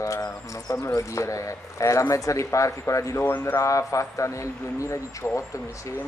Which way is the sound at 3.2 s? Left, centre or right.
Left.